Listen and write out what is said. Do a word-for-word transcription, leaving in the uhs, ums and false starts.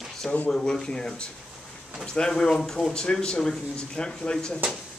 So we're working out what's there. We're on core two, so we can use a calculator.